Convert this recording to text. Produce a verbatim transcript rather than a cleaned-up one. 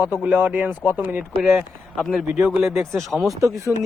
কতগুলো অডিয়েন্স কত মিনিট করে আপনার ভিডিওগুলো দেখছে, সমস্ত কিছু।